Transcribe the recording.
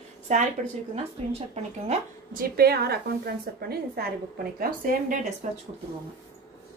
Saree பிடிச்சிருக்குன்னா screenshot பண்ணிக்கோங்க. GPay R account transfer பண்ணி இந்த சாரீ புக் பண்ணிக்கலாம். Same day dispatch கொடுத்துருவாங்க.